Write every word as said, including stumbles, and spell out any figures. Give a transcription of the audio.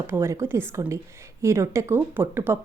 Cup వరకు తీసుకోండి. ఈ రొట్టెకు పొట్టుపప్పు.